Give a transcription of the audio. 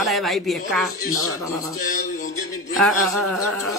Ibiẹka. No, no, no, no. You know, gave me breakfast.